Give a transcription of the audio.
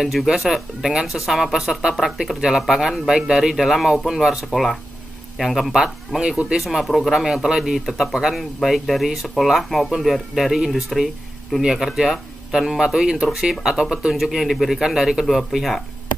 Dan juga dengan sesama peserta praktik kerja lapangan baik dari dalam maupun luar sekolah. Yang keempat, mengikuti semua program yang telah ditetapkan baik dari sekolah maupun dari industri, dunia kerja, dan mematuhi instruksi atau petunjuk yang diberikan dari kedua pihak.